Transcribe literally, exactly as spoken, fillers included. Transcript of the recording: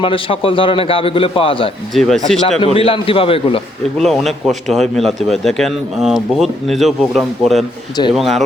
মানে সকল ধরনের গাভীগুলো পাওয়া যায়। জি ভাই, চেষ্টা আসলে আপনি করি। মিলান কিভাবে এগুলো? এগুলো অনেক কষ্ট হয় মেলাতে ভাই। দেখেন, বহুত নিজেও প্রোগ্রাম করেন জি। এবং আরো।